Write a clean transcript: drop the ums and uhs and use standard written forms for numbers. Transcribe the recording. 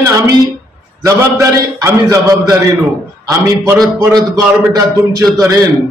आमी जबाबदारी न्हू, आमी परत परत गव्हर्मेंटाक तुमचे तरेन.